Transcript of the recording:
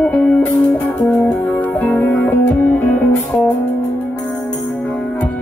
(no speech)